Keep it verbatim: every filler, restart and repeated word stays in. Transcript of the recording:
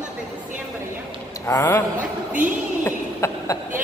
De diciembre ya. Ah. Sí.